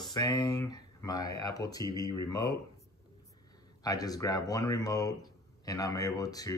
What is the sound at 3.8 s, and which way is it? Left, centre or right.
Speech, centre.